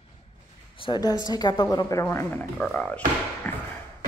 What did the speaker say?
So it does take up a little bit of room in a garage.